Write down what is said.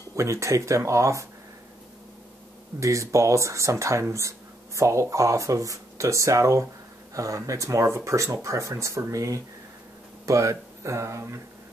When you take them off, these balls sometimes fall off of the saddle. It's more of a personal preference for me, but